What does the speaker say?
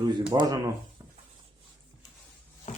Друзі, бажано.